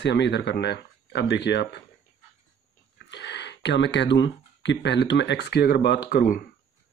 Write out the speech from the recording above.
हमें इधर करना है। अब देखिए आप, क्या मैं कह दूं कि पहले तो मैं x की अगर बात करूं।